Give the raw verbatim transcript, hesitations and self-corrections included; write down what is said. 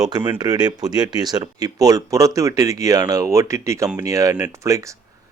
ഡോക്യുമെന്ററിയുടെ പുതിയ ടീസർ ഇപ്പോൾ പുറത്തുവിട്ടിരിക്കുകയാണ് O T T കമ്പനിയായ നെറ്റ്ഫ്ലിക്സ്.